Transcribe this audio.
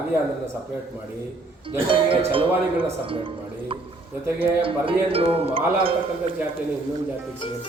ಆಂಧ್ರನ separate ಮಾಡಿ, ಜೊತೆಗೆ ಚಲವಾದಿಗಳನ್ನ separate ಮಾಡಿ, ಜೊತೆಗೆ ಪರಿಯನ್ನು ಮಾಲ ಅಂತಕ್ಕಂಥ ಜಾತಿಯನ್ನು ಇನ್ನೊಂದು ಜಾತಿಗೆ ಸೇರಿಸಿ.